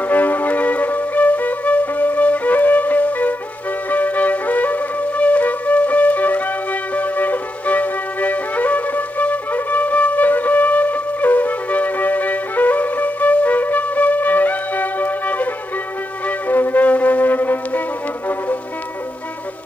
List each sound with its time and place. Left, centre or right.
0.0 s music: left
3.9 s flute: left
16.3 s music: left